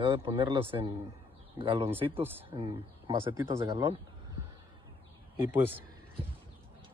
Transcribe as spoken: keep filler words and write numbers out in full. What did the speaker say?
De ponerlas en galoncitos, en macetitas de galón. Y pues.